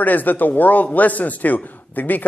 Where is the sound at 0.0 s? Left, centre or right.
Left.